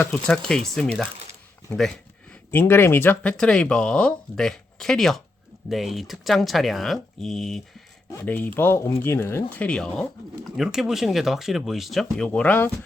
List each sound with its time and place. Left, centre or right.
0.3 s speech: centre
2.5 s speech: left
3.2 s speech: centre
8.2 s speech: left
10.4 s speech: centre
12.3 s speech: centre